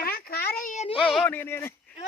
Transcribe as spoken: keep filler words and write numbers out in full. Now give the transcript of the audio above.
หาขาได้ยังนี่ โอ้โอ้นี่นี่นี่